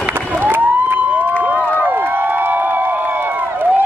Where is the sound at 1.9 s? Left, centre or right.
Right.